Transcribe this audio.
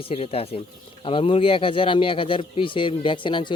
আছে। আমার মুরগি 1000, আমি 1000 পিসের ভ্যাকসিন আনছি।